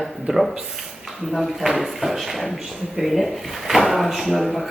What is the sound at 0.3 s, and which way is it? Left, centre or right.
Speech, centre.